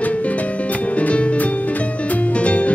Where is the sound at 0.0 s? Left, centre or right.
Left.